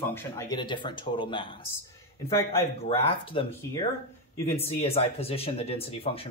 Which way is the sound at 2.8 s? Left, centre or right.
Left.